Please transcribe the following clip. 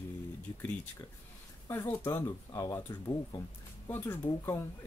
De crítica. Mas voltando ao Athos Bulcão, o Athos Bulcão